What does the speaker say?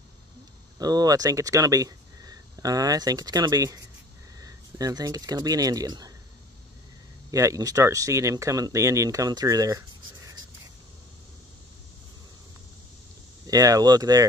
Oh, I think it's gonna be. I think it's gonna be. I think it's gonna be an Indian. Yeah, you can start seeing him coming, the Indian coming through there. Yeah, look there.